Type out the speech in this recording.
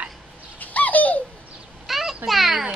Looks amazing.